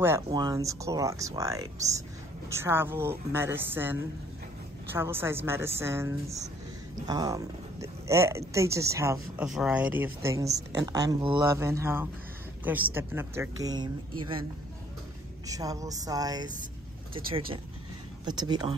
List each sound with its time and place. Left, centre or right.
0.0 s speech: centre
15.4 s speech: centre